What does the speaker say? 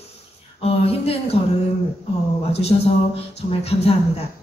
힘든 걸음 와주셔서 정말 감사합니다.